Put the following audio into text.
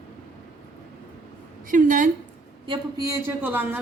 Şimdiden yapıp yiyecek olanlara